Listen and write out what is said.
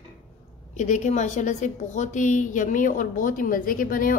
ये देखें माशाल्लाह से बहुत ही यम्मी और बहुत ही मज़े के बने।